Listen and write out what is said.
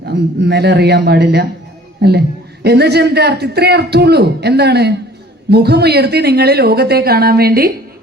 നിലറിയാൻ പാടില്ല, അല്ലേ? എന്ന് വെച്ചാൽ എന്താ അർത്ഥം? ഇത്രേ അർത്ഥമുള്ളൂ. എന്താണ്? മുഖമുയർത്തി നിങ്ങൾ ലോകത്തെ കാണാൻ വേണ്ടി.